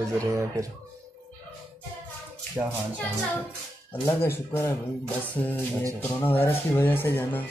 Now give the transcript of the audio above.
गुजरे हैं फिर, क्या हाल चाल है? अल्लाह का शुक्र है भाई, बस ये कोरोना वायरस की वजह से जाना।